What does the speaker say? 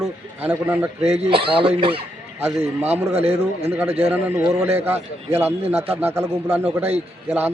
ఆయనకున్న crazy following అది మామూలుగా లేదు. ఎందుకంటే జగనన్నను ఓర్వలేక ఇలా అన్ని నకల గుంపులు అన్నీ ఒకటై ఇలా.